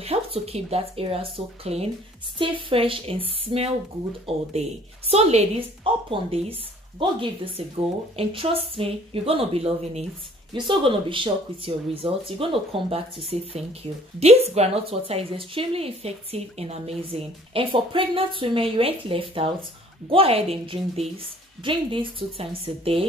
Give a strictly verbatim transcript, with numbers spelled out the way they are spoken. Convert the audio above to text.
Help to keep that area so clean, stay fresh and smell good all day. So ladies, up on this, go give this a go, and trust me, you're gonna be loving it. You're so gonna be shocked with your results. You're gonna come back to say thank you. This groundnut water is extremely effective and amazing. And for pregnant women, you ain't left out. Go ahead and drink this. Drink this two times a day.